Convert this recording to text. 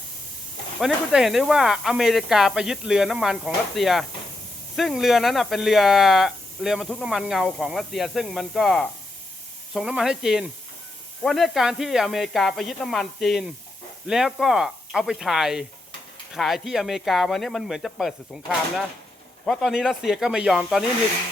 วันนี้คุณจะเห็นได้ว่าอเมริกาไปยึดเรือน้ำมันของรัสเซีย ซึ่งเรือนั้นนะเป็นเรือบรรทุกน้ำมันเงาของรัสเซีย ซึ่งมันก็ ส่งน้ำมันให้จีน วันนี้การที่อเมริกาไปยึดน้ำมันจีน แล้วก็เอาไปถ่าย ขายที่อเมริกาวันนี้มันเหมือนจะเปิดศึกสงครามนะ เพราะตอนนี้รัสเซียก็ไม่ยอมตอนนี้มี